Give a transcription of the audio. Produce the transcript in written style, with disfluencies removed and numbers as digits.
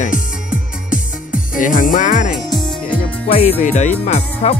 Này, hàng mã này thì anh em quay về đấy mà khóc.